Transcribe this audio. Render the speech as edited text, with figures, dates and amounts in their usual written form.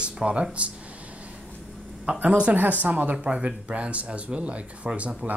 Products. Amazon has some other private brands as well, like for example